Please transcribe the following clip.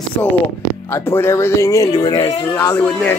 Soul. I put everything into it as Lollywood.